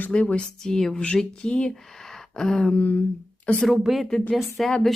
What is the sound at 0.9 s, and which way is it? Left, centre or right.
Speech, left.